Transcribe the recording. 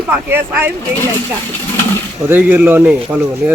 మాకు ఏ సాయం చేయలేక. ఉదయగిరిలోని పలు.